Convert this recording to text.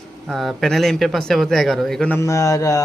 প্যানেলে এম্পিয়ার পাচ্ছে আপাতত 11। এখন আপনার।